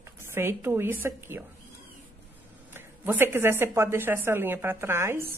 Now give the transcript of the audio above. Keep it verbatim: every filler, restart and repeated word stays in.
Feito isso aqui, ó. Você quiser, você pode deixar essa linha pra trás.